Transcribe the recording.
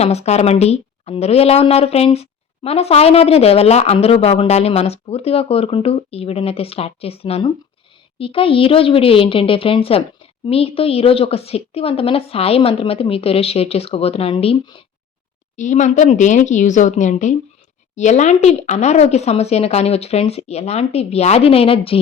నమస్కారం అండి. అందరూ ఎలా ఉన్నారు ఫ్రెండ్స్? మన సాయినాథుని దయవల్ల అందరూ బాగుండాలని మనస్ఫూర్తిగా కోరుకుంటూ ఈ వీడియోనైతే స్టార్ట్ చేస్తున్నాను. ఇక ఈరోజు వీడియో ఏంటంటే ఫ్రెండ్స్, మీతో ఈరోజు ఒక శక్తివంతమైన సాయి మంత్రం అయితే మీతో ఈరోజు షేర్ చేసుకోబోతున్నాను అండి. ఈ మంత్రం దేనికి యూజ్ అవుతుంది అంటే, ఎలాంటి అనారోగ్య సమస్య అయినా కానివచ్చు ఫ్రెండ్స్, ఎలాంటి వ్యాధినైనా.